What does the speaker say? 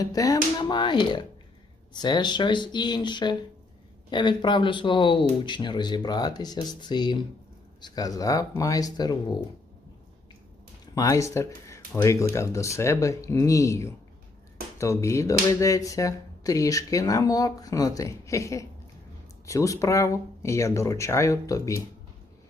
Темна магія. Це щось інше. Я відправлю свого учня розібратися з цим, сказав майстер Ву. Майстер викликав до себе Нію. Тобі доведеться трішки намокнути. Хе-хе. Цю справу я доручаю тобі.